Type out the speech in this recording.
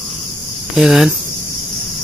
Ya kan?